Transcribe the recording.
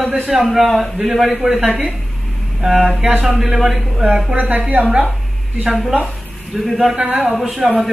বাংলাদেশে আমরা ডেলিভারি করে থাকি, cash on delivery করে থাকি আমরা টি শার্টগুলো। যদি দরকার হয় অবশ্যই আমাদের।